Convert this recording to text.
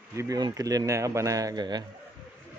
ये भी उनके लिए नया बनाया गया है।